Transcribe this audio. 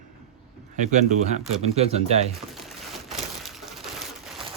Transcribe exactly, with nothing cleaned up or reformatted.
ให้เพื่อนดูฮะเผื่อเพื่อนๆสนใจ